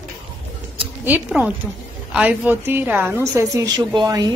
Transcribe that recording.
E pronto. Aí vou tirar, não sei se enxugou ainda.